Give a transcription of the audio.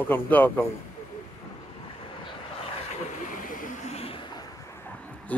Welcome.